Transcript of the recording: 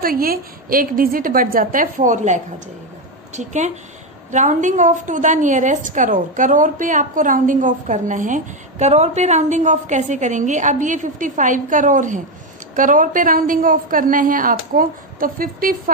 तो ये एक डिजिट बढ़ जाता है, 4 लाख आ जाएगा। ठीक है, rounding off to the nearest crore, crore पे आपको राउंडिंग ऑफ करना है। करोड़ पे राउंडिंग ऑफ कैसे करेंगे? अब ये 55 करोड़ है, करोड़ पे राउंडिंग ऑफ करना है आपको, तो 55।